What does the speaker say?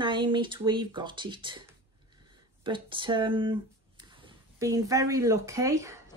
Name it, we've got it. But been very lucky.